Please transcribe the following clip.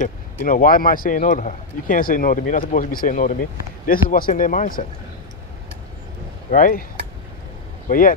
You know, why am I saying no to her? You can't say no to me. You're not supposed to be saying no to me. This is what's in their mindset, right? But yet,